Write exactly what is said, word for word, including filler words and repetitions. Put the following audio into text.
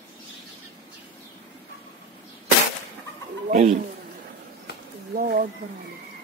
نزل. الله أكبر عليك.